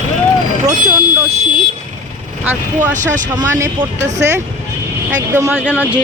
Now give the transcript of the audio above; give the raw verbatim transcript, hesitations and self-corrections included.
প্রচণ্ড শীত আর কুয়াশা সমানে পড়তেছে একদম, আর যেন।